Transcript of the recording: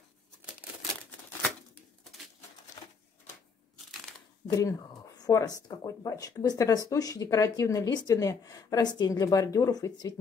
Green Forest какой-то батюшка. Быстрорастущие декоративные лиственные растения для бордюров и цветников.